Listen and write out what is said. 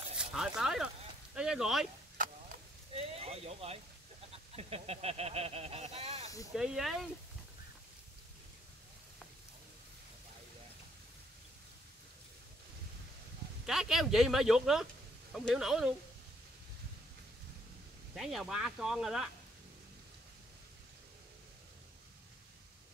Thôi tới rồi. Đây ra rồi. Rồi vuột rồi. Gì kỳ vậy? Cá kéo gì mà vuột nữa, không hiểu nổi luôn. Sáng giờ ba con rồi đó.